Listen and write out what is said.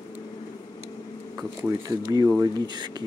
Какой-то биологический.